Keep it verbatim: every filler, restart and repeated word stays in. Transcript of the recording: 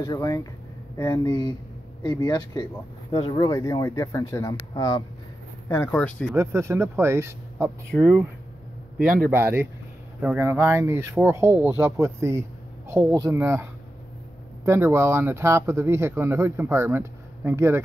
Link and the A B S cable. Those are really the only difference in them. Uh, and of course, to lift this into place up through the underbody, then we're gonna line these four holes up with the holes in the fender well on the top of the vehicle in the hood compartment and get a